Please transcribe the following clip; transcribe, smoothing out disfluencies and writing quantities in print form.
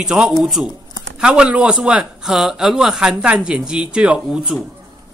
总共5组。他问如果是问含氮碱基，就有5组。